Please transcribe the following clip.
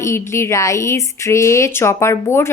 Idli rice tray, chopper board.